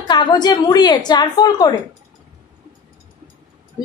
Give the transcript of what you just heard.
কাগজে মুড়িয়ে চারফোল্ড করে।